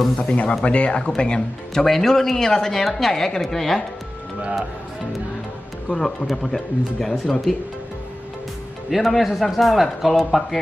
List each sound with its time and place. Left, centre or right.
0.3 s speech: left; by 3.8 s centre
5.9 s speech: centre
8.9 s speech: centre